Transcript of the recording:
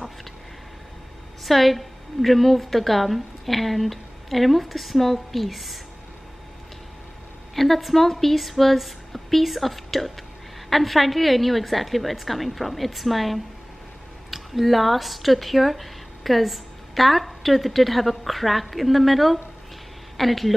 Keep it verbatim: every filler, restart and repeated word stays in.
So I removed the gum and I removed the small piece. And that small piece was a piece of tooth. And frankly, I knew exactly where it's coming from. It's my last tooth here, because that tooth did have a crack in the middle and it looked